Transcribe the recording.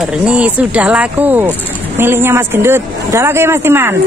Ini sudah laku miliknya Mas Gendut. Udah laku ya Mas Timan?